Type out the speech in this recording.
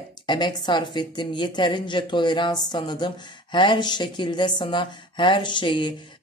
emek sarf ettim, yeterince tolerans tanıdım. Her şekilde sana her şeyi.